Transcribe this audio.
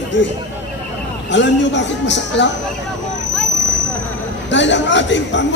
Alam niyo bakit masaklap? Dahil ang ating Pangulo